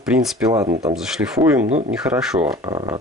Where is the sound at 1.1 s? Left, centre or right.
Centre.